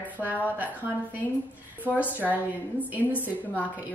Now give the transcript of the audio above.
Flour, that kind of thing. For Australians, in the supermarket,